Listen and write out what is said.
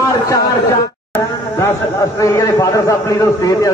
4 4 4 10۔ Australia دے father Sahib please stage تے۔